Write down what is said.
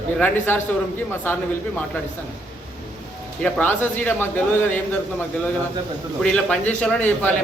మీరు రండి సార్ షోరూమ్కి, మా సార్ని పిలిపి మాట్లాడిస్తాను. ఇక్కడ ప్రాసెస్ ఇక్కడ మాకు తెలియదు కదా, ఏం జరుగుతుందో మాకు తెలియదు కదా. ఇప్పుడు ఇలా పనిచేసే వాళ్ళనే చెప్పాలి.